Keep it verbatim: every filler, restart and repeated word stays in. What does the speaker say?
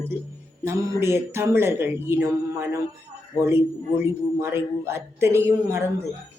நம்முடைய தமிழர்கள் இனம், மனம், ஒளி ஒளிவு மறைவு அத்தனையும் மறந்து.